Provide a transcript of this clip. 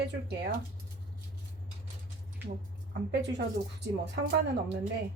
빼줄게요. 뭐 안 빼주셔도 굳이 뭐 상관은 없는데.